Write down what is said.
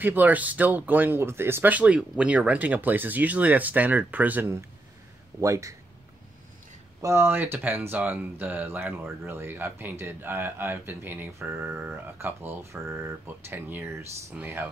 People are still going with, especially when you're renting a place, it's usually that standard prison white. Well, it depends on the landlord, really. I've been painting for a couple for about 10 years, and they have